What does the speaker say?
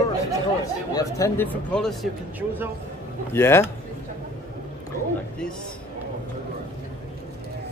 Of course. You have 10 different colors you can choose of. Yeah. Like this.